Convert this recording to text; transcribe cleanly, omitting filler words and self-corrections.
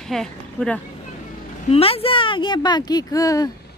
है पूरा मजा आ गया बाकी को।